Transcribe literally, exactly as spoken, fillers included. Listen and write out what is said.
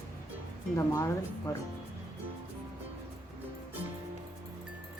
இந்த மாதிரி வரும்.